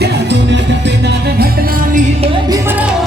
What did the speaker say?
त्या सोन्याच्या पेनानं घटना लिहितोय भीमराव.